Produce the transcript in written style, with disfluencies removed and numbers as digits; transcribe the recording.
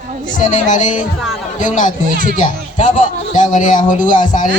စနေပါလေးပြုံးလာသူချစ်ကြ ဒါပေါ့။ ရောက်ကလေးကဟိုလူကစာလေး။